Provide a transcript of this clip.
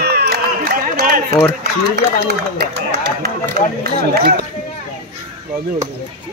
4.